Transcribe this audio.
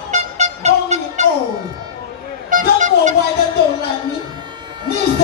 But me old. You know why they don't like me? Me.